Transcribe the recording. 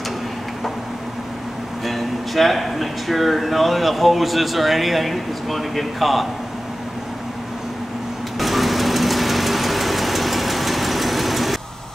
And check, make sure none of the hoses or anything is going to get caught.